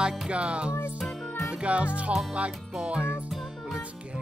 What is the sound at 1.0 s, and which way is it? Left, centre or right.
Music, centre.